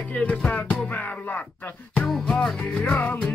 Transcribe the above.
Kiinnostaa kupean lakka. Juhani.